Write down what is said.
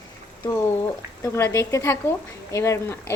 তো তোমরা দেখতে থাকো। এবার।